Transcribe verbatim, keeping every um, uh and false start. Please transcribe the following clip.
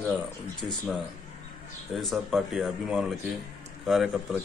ఇచ్చేసిన వైఎస్ఆర్ పార్టీ అభిమానులకి, కార్యకర్తలకి.